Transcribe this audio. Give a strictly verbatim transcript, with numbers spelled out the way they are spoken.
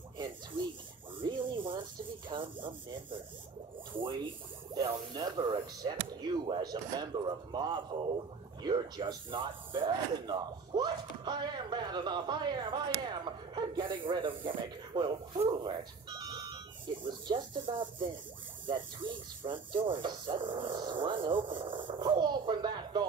And Tweag really wants to become a member. Tweag, they'll never accept you as a member of Marvel. You're just not bad enough. What? I am bad enough. I am, I am. And getting rid of Gimmick will prove it. It was just about then that Tweag's front door suddenly swung open. Who opened that door?